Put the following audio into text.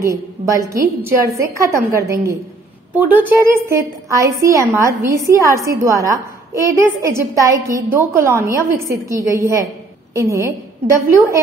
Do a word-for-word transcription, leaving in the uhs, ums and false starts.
बल्कि जड़ से खत्म कर देंगे। पुडुचेरी स्थित आईसीएमआर वीसीआरसी द्वारा एडिस इजिप्टाई की दो कॉलोनियां विकसित की गई है। इन्हें डब्ल्यू।